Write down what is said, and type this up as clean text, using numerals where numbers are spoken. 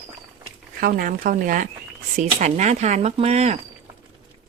เข้าน้ำเข้าเนื้อ สีสันน่าทานมากๆ